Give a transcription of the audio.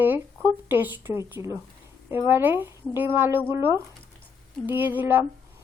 খুব টেস্ট হয়েছিল। এবারে ডিম আলুগুলো দিয়ে দিলাম।